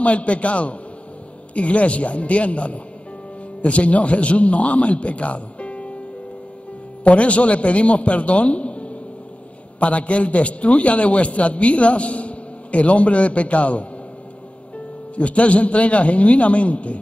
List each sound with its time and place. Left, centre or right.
0.0 s a man's voice: left
7.1 s a man's voice: left
15.1 s a man's voice: left